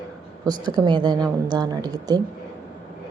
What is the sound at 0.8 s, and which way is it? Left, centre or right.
A woman's voice, centre.